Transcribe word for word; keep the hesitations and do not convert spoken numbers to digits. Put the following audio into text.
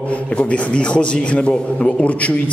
jako výchozích nebo, nebo určujících.